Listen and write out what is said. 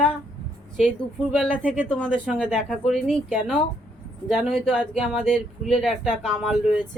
সেই দুপুরবেলা থেকে তোমাদের সঙ্গে দেখা করিনি কেন জানোই তো, আজকে আমাদের ফুলের একটা কামাল রয়েছে।